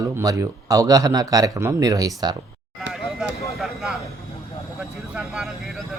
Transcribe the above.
మరియు అవగాహన కార్యక్రమం నిర్వహిస్తారు. యోగా తరఫున ఒక చిరు సన్మానం చేయడం.